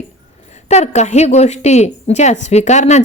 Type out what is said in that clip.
तर काही गोष्टी ज्या स्वीकारणं.